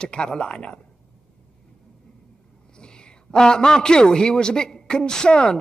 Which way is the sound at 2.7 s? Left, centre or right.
Centre.